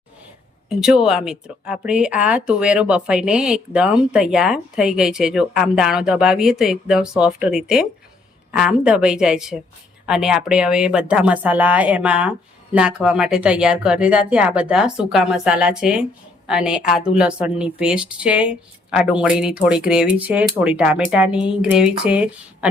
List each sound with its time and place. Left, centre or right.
0.7 s speech: centre